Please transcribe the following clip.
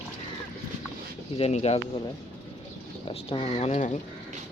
কি জানি গাছ বলে, গাছটা আমার মনে নাই।